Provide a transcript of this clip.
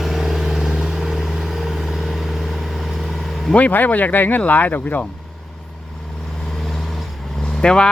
บ่มีไผบ่อยากได้เงินหลายดอกพี่น้อง แต่ว่